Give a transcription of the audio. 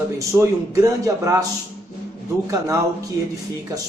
Abençoe. Um grande abraço do canal que edifica a sua.